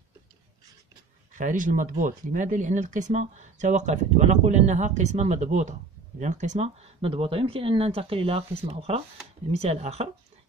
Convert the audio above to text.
خارج المضبوط. لماذا؟ لأن القسمة توقفت، ونقول أنها قسمة مضبوطة. إذا قسمة مضبوطة. يمكن أن ننتقل إلى قسمة أخرى، مثال آخر.